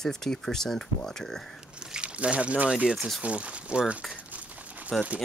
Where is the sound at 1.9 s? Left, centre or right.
Centre.